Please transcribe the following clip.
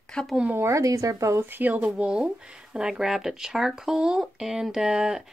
Couple more. These are both Heal the Wool, and I grabbed a charcoal and a